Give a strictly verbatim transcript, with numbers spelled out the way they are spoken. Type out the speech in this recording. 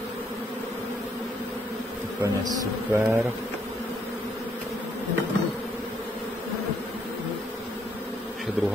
Úplně super. Už je druhá.